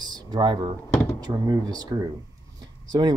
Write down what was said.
driver to remove the screw. So anyway,